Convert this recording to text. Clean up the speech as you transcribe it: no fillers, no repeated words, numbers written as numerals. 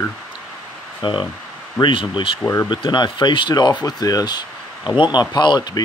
Reasonably square, but then I faced it off with this. I want my pilot to be